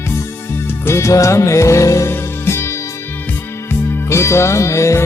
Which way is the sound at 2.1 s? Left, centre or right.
Left.